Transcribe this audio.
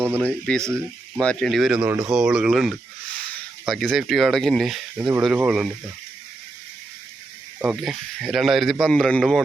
തോന്നുന്നു പീസ് മാറ്റേണ്ടി വരുന്നതുകൊണ്ട് ഹോളുകളുണ്ട്. ബാക്കി സേഫ്റ്റി ഗാർഡൊക്കെ ഉണ്ട്. ഇത് ഇവിടെ ഒരു ഹോളുണ്ട്. Okay, 2012 model.